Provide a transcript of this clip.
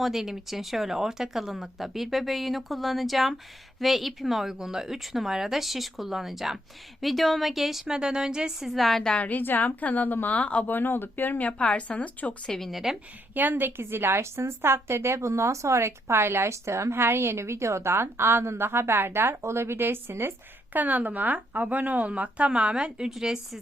Modelim için şöyle orta kalınlıkta bir bebe yünü kullanacağım ve ipime uygun da 3 numarada şiş kullanacağım. Videoma geçmeden önce sizlerden ricam kanalıma abone olup yorum yaparsanız çok sevinirim. Yanındaki zili açtığınız takdirde bundan sonraki paylaştığım her yeni videodan anında haberdar olabilirsiniz. Kanalıma abone olmak tamamen ücretsiz.